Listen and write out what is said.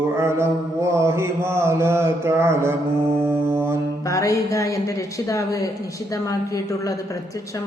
على الله ما لا تعلمون. പറയുക, എന്റെ രക്ഷിതാവ് നിഷിദ്ധമാക്കിയിട്ടുള്ളത് പ്രത്യക്ഷം.